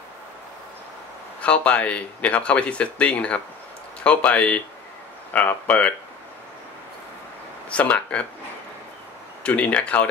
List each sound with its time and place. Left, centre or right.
1.4 s speech: centre
7.7 s speech: left
9.4 s speech: centre